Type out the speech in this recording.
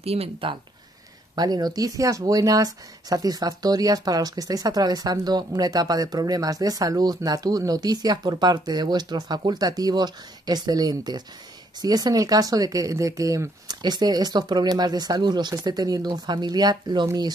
Sentimental. ¿Vale? Noticias buenas, satisfactorias para los que estáis atravesando una etapa de problemas de salud, noticias por parte de vuestros facultativos excelentes. Si es en el caso de que estos problemas de salud los esté teniendo un familiar, lo mismo.